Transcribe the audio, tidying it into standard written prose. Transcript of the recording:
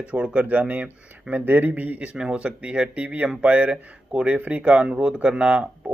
छोड़कर जाने में देरी भी इसमें हो सकती है। टीवी अंपायर को रेफरी का अनुरोध करना।